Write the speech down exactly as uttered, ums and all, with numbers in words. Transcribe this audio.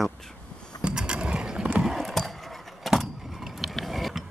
Ouch.